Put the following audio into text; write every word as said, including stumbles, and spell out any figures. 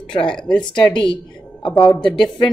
Try, we'll study about the different.